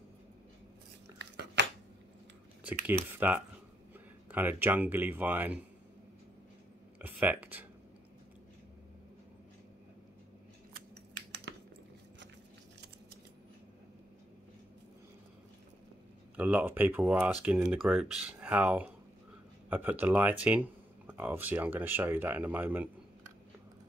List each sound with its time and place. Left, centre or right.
1.1 s a sound: right
3.2 s speech: centre
7.0 s speech: centre
10.7 s typing: right
16.3 s speech: centre